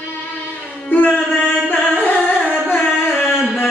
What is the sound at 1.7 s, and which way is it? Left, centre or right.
Carnatic music, left.